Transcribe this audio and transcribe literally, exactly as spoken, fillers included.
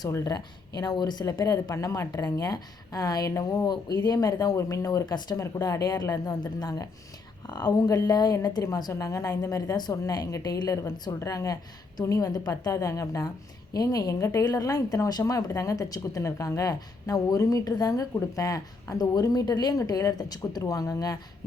சொல்கிறேன். ஏன்னா ஒரு சில பேர் அது பண்ண மாட்றாங்க. என்னவோ இதே மாதிரி தான் ஒரு முன்ன ஒரு கஸ்டமர் கூட அடையார்லேருந்து வந்திருந்தாங்க. அவங்கள என்ன தெரியுமா சொன்னாங்க, நான் இந்த மாதிரி தான் சொன்னேன், எங்கள் டெய்லர் வந்து சொல்கிறாங்க துணி வந்து பத்தாதாங்க அப்படின்னா. ஏங்க எங்கள் டெய்லர்லாம் இத்தனை வருஷமாக இப்படி தாங்க தைச்சி கொடுத்துன்னு இருக்காங்க, நான் ஒரு மீட்ரு தாங்க கொடுப்பேன், அந்த ஒரு மீட்டர்லேயே எங்கள் டெய்லர் தைச்சி கொடுத்துருவாங்கங்க.